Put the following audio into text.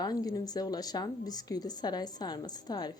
Günümüze ulaşan bisküvili saray sarması tarifi.